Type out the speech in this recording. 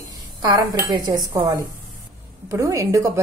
కారం ప్రిపేర్ చేసుకోవాలి. ఇప్పుడు ఎండు కొబ్బరి.